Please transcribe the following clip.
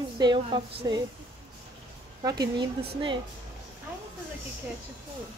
Deu pra você. Olha que lindos, né? Ai, essas aqui que é tipo...